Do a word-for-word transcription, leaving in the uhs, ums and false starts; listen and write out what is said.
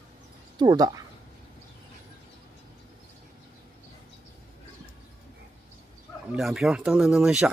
肚大，两瓶噔噔噔噔下。